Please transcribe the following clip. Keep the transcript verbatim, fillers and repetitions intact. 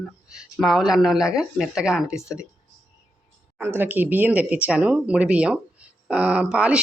మామూలు అన్నంలాగా మెత్తగా అనిపిస్తుంది. అంతలోకి బియ్యం తెప్పించాను, ముడి బియ్యం. పాలిష్.